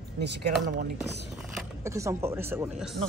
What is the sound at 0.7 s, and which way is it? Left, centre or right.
Speech, right.